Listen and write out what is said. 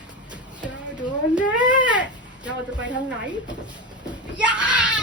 เจ้าโดนแน่ เจ้าจะไปทางไหน ยา